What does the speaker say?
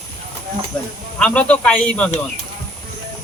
আমরা তো খাই মাঝে মাঝে।